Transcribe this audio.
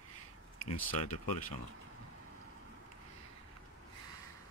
Inside the polytunnel.